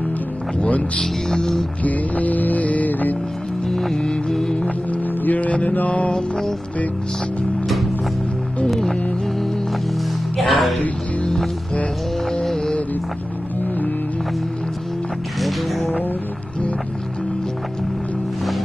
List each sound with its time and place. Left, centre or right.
1.8 s music: left
3.6 s music: centre
4.6 s music: left
5.2 s music: left
6.1 s music: left
10.3 s music: centre
15.4 s music: centre